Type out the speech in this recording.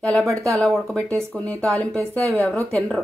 ఎలా పడితే అలా ఉడకబెట్టేసుకుని తాలింపేస్తే అవి ఎవరూ తినరు.